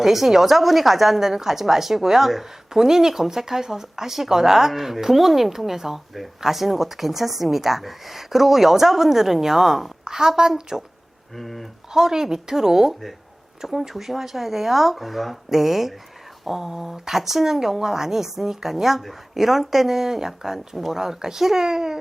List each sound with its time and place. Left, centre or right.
0.0 s a woman's voice: centre
10.0 s a woman's voice: right
10.7 s a woman's voice: centre
11.3 s speech: centre
11.9 s a woman's voice: centre
12.9 s speech: centre
13.6 s a woman's voice: centre